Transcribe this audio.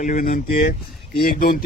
विनंती आहे की 1, 2.